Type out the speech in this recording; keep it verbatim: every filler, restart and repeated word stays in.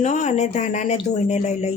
અને ધાણાને ધોઈને લઈ લઈએ.